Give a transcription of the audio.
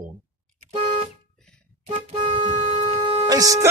Een.